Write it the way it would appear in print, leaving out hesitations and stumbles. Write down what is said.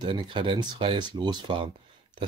Ein kadenzfreies Losfahren.